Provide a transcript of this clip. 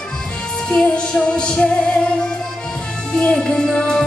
Spieszą się, biegną.